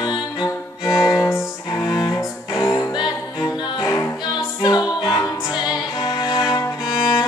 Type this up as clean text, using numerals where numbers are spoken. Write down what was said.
I'm a ghost, so you better know you're so wanted.